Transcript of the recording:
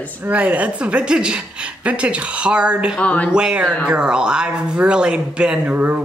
Right, it's a vintage hardware girl. I've really been